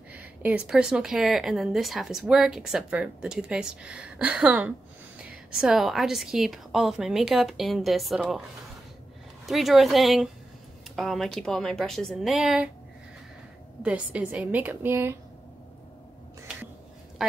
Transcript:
is personal care, and then this half is work, except for the toothpaste. So I just keep all of my makeup in this little 3-drawer thing. I keep all my brushes in there. This is a makeup mirror. I